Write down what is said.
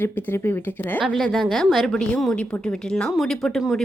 திருப்பி திருப்பி விட்டுக்கிறேன். அவ்வளோதாங்க. மறுபடியும் மூடி போட்டு விட்டுடலாம். மூடி போட்டு மூடி.